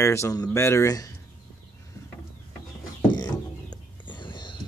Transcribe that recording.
On the battery. Yeah.